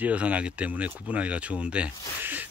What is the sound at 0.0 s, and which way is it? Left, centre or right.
Speech, centre.